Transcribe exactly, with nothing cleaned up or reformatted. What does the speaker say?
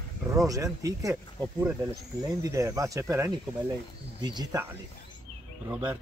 Rose antiche oppure delle splendide erbacce perenni come le digitali. Roberto.